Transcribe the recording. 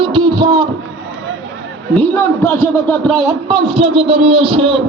Goalkeeper মিলন প্রাসাদ প্রায় advance স্টেজে বেরিয়ে এসে।